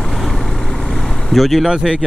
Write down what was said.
जोजिला से।